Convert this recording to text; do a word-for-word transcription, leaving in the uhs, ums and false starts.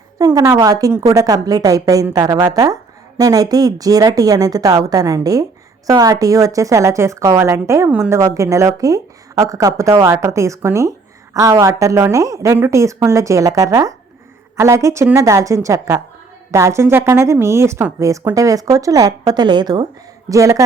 ఇంకా నా వాకింగ్ కూడా కంప్లీట్ అయిపోయిన తర్వాత నేనైతే ఈ జీరా టీ అనేది తాగుతానండి. సో ఆ టీ వచ్చేసి ఎలా చేసుకోవాలంటే, ముందుగా ఒక గిన్నెలోకి ఒక కప్పుతో వాటర్ తీసుకుని ఆ వాటర్లోనే రెండు టీ స్పూన్ల జీలకర్ర, అలాగే చిన్న దాల్చిన చెక్క. దాల్చిన చెక్క అనేది మీ ఇష్టం, వేసుకుంటే వేసుకోవచ్చు, లేకపోతే లేదు. జీలకర్ర.